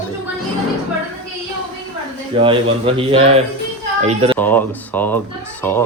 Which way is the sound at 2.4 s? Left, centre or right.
Centre.